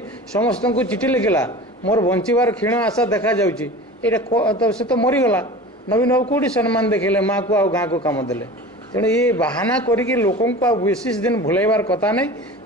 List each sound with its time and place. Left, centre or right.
0.4 s a man's voice: centre